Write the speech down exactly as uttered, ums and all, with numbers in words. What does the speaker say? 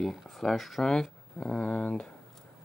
Flash drive and